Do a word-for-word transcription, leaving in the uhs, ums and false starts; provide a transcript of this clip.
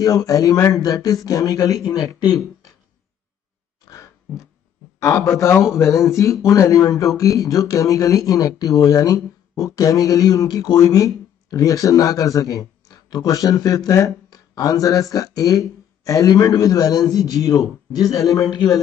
Of element that is chemically inactive. आप बताओ valency उन एलिमेंटों की जो केमिकली इनएक्टिव हो, यानी वो केमिकली उनकी कोई भी रिएक्शन ना कर सके। तो क्वेश्चन फिफ्थ है, आंसर है इसका A, element with valency zero. जिस एलिमेंट की।